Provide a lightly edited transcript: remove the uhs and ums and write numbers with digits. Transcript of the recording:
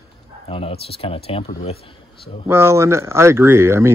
I don't know, it's just kind of tampered with. So. Well, and I agree. I mean,